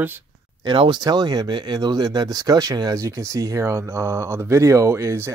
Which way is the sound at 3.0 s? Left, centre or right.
Right.